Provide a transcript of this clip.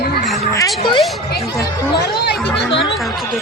ভালো আছি। এই দেখো, আমরা না কালকে।